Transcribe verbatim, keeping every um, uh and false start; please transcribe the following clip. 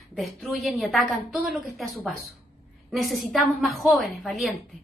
Destruyen y atacan todo lo que esté a su paso. Necesitamos más jóvenes valientes.